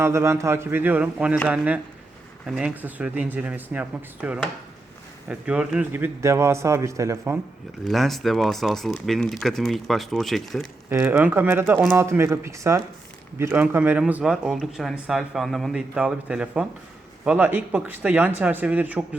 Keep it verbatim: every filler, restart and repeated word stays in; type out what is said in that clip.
Kanalda ben takip ediyorum. O nedenle hani en kısa sürede incelemesini yapmak istiyorum. Evet, gördüğünüz gibi devasa bir telefon. Lens devasa, asıl benim dikkatimi ilk başta o çekti. Ee, ön kamerada on altı megapiksel bir ön kameramız var. Oldukça hani selfie anlamında iddialı bir telefon. Valla ilk bakışta yan çerçeveleri çok güzel.